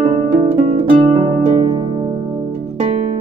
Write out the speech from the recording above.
(no speech)